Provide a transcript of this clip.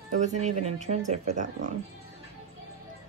It wasn't even in transit for that long.